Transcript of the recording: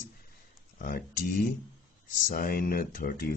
T sine 30.